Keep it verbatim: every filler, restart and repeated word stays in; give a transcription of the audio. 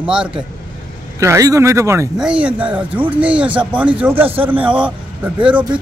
मार के। क्या आई कौन मीठो पानी? नहीं है, झूठ नहीं है सब। पानी जोगेश्वर में हो तो बेरो भी।